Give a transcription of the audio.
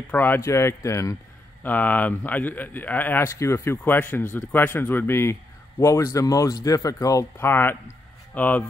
Project, and I ask you a few questions. The questions would be, what was the most difficult part of